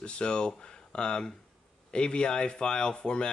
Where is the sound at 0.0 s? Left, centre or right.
Centre.